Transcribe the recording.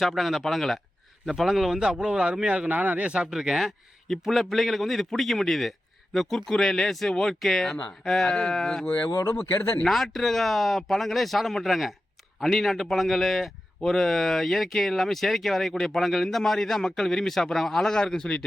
சாப்பிட்டாங்க அந்த பழங்களை. இந்த பழங்களை வந்து அவ்வளோ ஒரு அருமையாக இருக்கும். நானும் நிறைய சாப்பிட்ருக்கேன். இப்போ உள்ள பிள்ளைங்களுக்கு வந்து இது பிடிக்க மாட்டேங்குது. இந்த குர்குரே, லேஸு, ஓகே, ஆமாம், உடம்பு கெடுதல். நாட்டு பழங்களே சாப்பிட மாட்டுறாங்க. அந்நிய நாட்டு பழங்கள், ஒரு இயற்கை இல்லாமல் செயற்கை வரையக்கூடிய பழங்கள், இந்த மாதிரி தான் மக்கள் விரும்பி சாப்பிட்றாங்க. அழகாக இருக்குன்னு சொல்லிட்டு.